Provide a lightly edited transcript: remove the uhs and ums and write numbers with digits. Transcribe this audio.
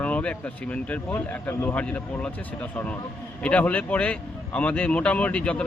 হবে, একটা সিমেন্টের পোল, একটা লোহার যেটা পোল আছে সেটা সরানো হবে। এটা হলে পরে আমাদের মোটামুটি যতটা।